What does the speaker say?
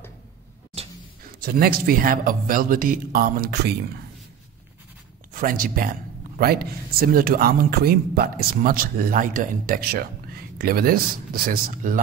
So next we have a velvety almond cream Frangipane, right? Similar to almond cream, but it's much lighter in texture. Clear with this? This is